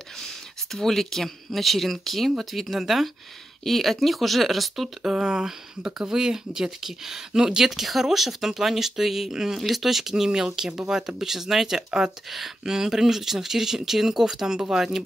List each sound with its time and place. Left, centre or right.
0.1 s speech: centre
5.1 s speech: centre
7.7 s speech: centre